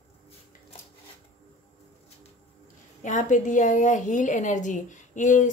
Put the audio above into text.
यहाँ पे दिया गया हील एनर्जी, ये।